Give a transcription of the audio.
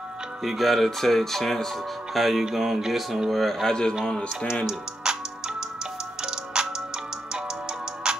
You gotta take chances. How you gonna get somewhere? I just don't understand it.